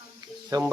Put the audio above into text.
100.